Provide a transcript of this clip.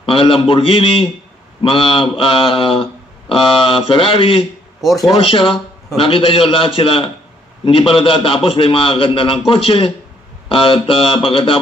Mga Lamborghini, mga Ferrari, Porsche. Nakita nyo lahat sila, hindi pa natatapos, may mga ganda ng kotse. At pagkatapos